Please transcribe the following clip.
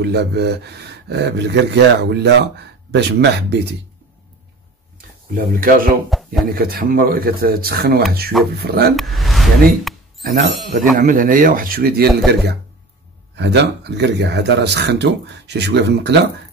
ولا بالكركاع ولا باش ما حبيتي، ولا بالكاجو. يعني كتحمر كتسخن واحد شوية في الفران. يعني أنا غادي نعمل هنايا واحد شوية ديال الكركاع. هذا الكركاع هذا راه سخنته شي شوية في المقله.